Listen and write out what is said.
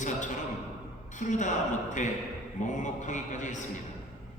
묘사처럼 푸르다 못해 먹먹하기까지 했습니다.